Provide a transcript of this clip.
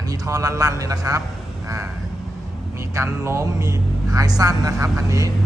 นี่ท่อลั่นๆเลยนะครับ มีการล้มมีท้ายสั้นนะครับคันนี้